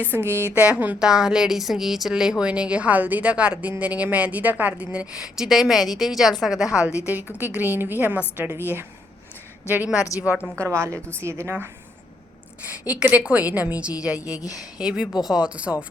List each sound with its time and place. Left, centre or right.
0.2 s a woman's voice: left
0.5 s a woman's voice: centre
7.0 s a woman's voice: right
9.6 s a woman's voice: centre
10.6 s a woman's voice: right
12.6 s speech: centre